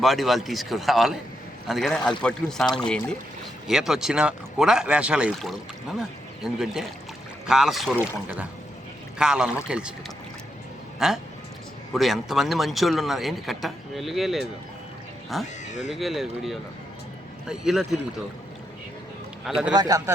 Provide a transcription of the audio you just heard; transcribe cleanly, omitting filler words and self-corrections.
Body వాళ్ళు తీసుకురావాలి. అందుకని అది పట్టుకుని స్నానం చేయండి. ఈత వచ్చినా కూడా వేషాలు వేయకూడదు నాన్న, ఎందుకంటే కాలస్వరూపం కదా, కాలంలో కలిసిపోతాం. ఇప్పుడు ఎంతమంది మంచోళ్ళు ఉన్నారు. ఏంటి కట్ట? వెలుగే లేదు. ఆ? వెలుగే లేదు వీడియోలో. ఇలా తిరుగుతావు. అలా. ఇప్పటిదాకా అంతా.